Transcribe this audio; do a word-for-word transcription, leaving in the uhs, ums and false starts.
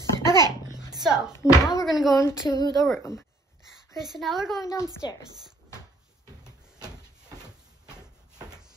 Okay, so now we're gonna go into the room. Okay, so now we're going downstairs.